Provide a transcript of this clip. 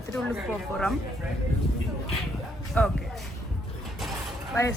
உள்ளுக்கு போக போகிறோம். ஓகே.